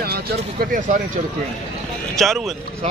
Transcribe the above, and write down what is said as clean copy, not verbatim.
ہاں، چرکو کٹیاں سارے چرکو ہیں۔ چارو ہیں۔